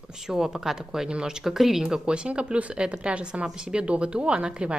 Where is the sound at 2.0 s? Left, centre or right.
Right.